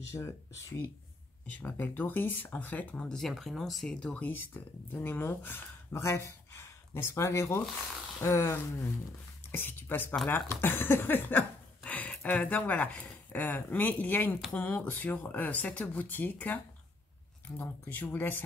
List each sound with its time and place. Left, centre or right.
0.0 s speech: left
1.5 s speech: left; by 3.9 s centre
4.2 s speech: left
5.9 s a woman's voice: left